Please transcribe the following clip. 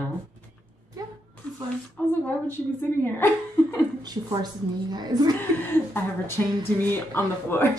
Yeah, that's fine. I was like, why would she be sitting here? She forces me, you guys. I have her chained to me on the floor.